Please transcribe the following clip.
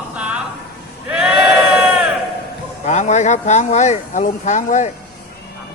ค้างไว้ครับค้างไว้ อารมณ์ค้างไว้